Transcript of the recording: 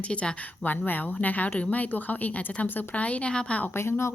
ที่จะหวานแหววนะคะ หรือไม่ตัวเขาเองอาจจะทำเซอร์ไพรส์นะคะพาออกไปข้างนอก